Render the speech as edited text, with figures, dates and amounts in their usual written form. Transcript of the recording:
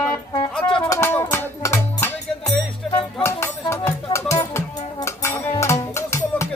আচ্ছা ছোট, আমি কিন্তু এই স্টেটে উঠার সাথে সাথে একটা কথা বলছি, আমি সমস্ত লোককে।